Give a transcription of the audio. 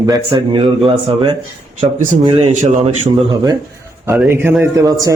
Back side mirror glass হবে, সবকিছু মিলে ইনশাল্লাহ অনেক সুন্দর হবে। আর এখানে দেখতে পাচ্ছেন।